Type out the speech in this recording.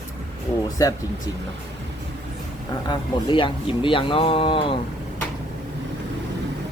โอ้แซ่บจริงๆเนาะ อ่ะหมดหรือยัง อิ่มหรือยังเนาะ?